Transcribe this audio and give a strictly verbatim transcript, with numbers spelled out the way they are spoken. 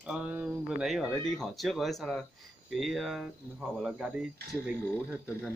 Ờ, vừa nãy ở đây đi hỏi trước rồi, sao là cái ờ, họ bảo là gà đi chưa về ngủ, thế dần dần.